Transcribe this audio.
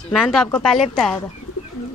मैंने तो आपको पहले बताया था।